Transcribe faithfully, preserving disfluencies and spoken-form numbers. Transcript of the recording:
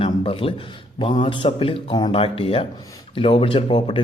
നമ്പറിൽ വാട്സപ്പിൽ കോൺടാക്ട് ചെയ്യുക. Low budget property.